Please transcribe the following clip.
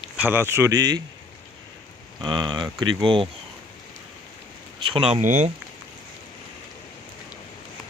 바닷소리, 그리고 소나무.